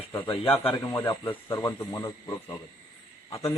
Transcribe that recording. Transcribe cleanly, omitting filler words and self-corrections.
महाराष्ट्राचा या कार्यक्रमामध्ये आपलं सर्वांचं मनपूर्वक स्वागत. आता.